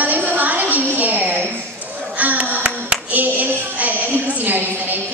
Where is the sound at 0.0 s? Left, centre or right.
Right.